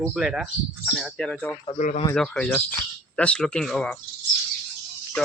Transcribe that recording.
ઉપલેટા. અને અત્યારે જો તબેલો તમે જો ખાલી, just looking અવા.